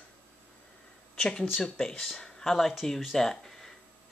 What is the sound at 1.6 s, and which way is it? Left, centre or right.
Speech, centre.